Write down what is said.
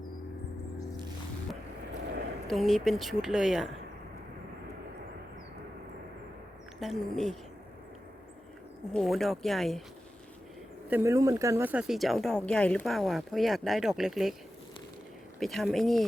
ตรงนี้เป็นชุดเลยอะ่ะ ด้านนู้นอีก โอ้โห ดอกใหญ่ แต่ไม่รู้เหมือนกันว่าซาซีจะเอาดอกใหญ่หรือเปล่าอ่ะ เพราะอยากได้ดอกเล็กๆ ไปทำไอ้นี่